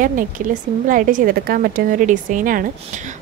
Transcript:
നെക്കിൽ സിമ്പിളായിട്ട് ചെയ്തെടുക്കാൻ പറ്റുന്ന ഒരു ഡിസൈനാണ്.